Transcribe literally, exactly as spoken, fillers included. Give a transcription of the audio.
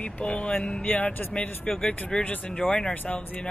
People, and you know, it just made us feel good because we were just enjoying ourselves, you know.